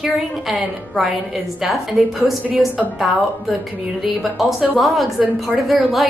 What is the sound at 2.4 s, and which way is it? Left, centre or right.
Speech, right.